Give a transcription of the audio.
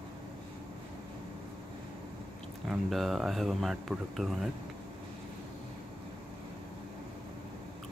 And I have a matte protector on it.